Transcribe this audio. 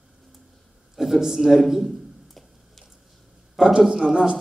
Efekt synergii? Patrząc na nasz